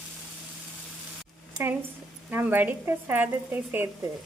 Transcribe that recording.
friends, நாம் வடித்த சாதத்தை சேர்த்து